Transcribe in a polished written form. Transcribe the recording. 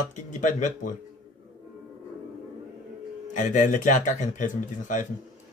Gegen die beiden Red Bull. Alter, der Leclerc hat gar keine Pace mit diesen Reifen.